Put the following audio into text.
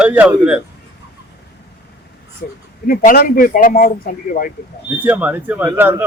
அவர் கிடையாது. சரி, இன்னும் பலரும் போய் பல மாவட்டம் சந்திக்கிற வாய்ப்பு இருக்கா? நிச்சயமா நிச்சயமா எல்லாருமே.